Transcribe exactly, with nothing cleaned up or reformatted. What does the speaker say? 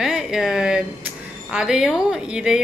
அதையும் இதையும்.